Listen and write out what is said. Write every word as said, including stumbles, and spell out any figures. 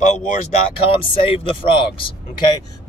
Infowars dot com, save the frogs, okay?